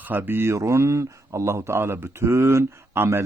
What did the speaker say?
Habirun. Allahu Teala bütün amel.